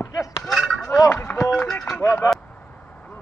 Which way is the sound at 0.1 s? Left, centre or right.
Left.